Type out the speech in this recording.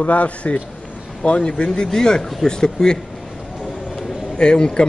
Darsi ogni ben di Dio. Ecco, questo qui è un